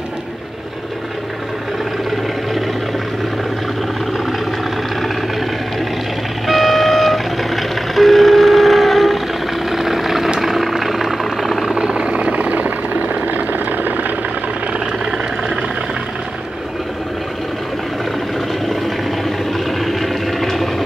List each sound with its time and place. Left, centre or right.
6.4 s train: centre
9.7 s vehicle: centre
11.7 s a sound: right
19.2 s vehicle: centre